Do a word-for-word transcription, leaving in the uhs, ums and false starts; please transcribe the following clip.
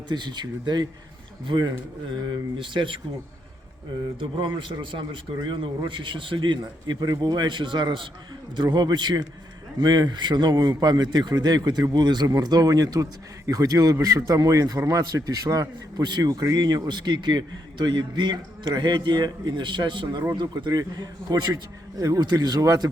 Тисячі людей в е, містечку е, Добромиль Старосамбірського району, урочище Селіна. І перебуваючи зараз в Дрогобичі, ми вшановуємо пам'ять тих людей, котрі були замордовані тут, і хотіли би, щоб та моя інформація пішла по всій Україні, оскільки то є біль, трагедія і нещастя народу, котрі хочуть е, утилізувати.